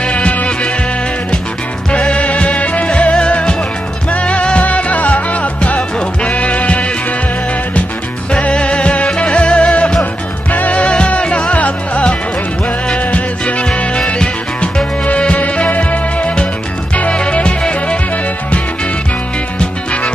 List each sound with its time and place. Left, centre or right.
0.0 s music: left
1.9 s music: left
8.3 s music: left
19.6 s music: left